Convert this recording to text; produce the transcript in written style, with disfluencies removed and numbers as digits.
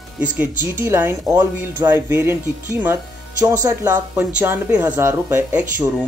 इसके GT line all wheel drive variant की कीमत 64,95,000 रुपए एक्स शोरूम।